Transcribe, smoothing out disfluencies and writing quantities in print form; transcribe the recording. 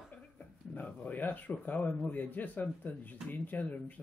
No bo ja szukałem, mówię, gdzie są te zdjęcia, żebym